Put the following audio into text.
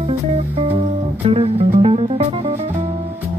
(no speech)